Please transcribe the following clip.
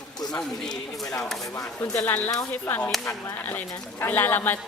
นุ่มดี นี่เวลาเอาไปวาด คุณจรันเล่าให้ฟังนิดนึงว่าอะไรนะ เวลาเรามา